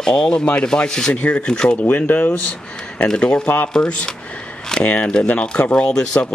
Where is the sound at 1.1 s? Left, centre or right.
Left.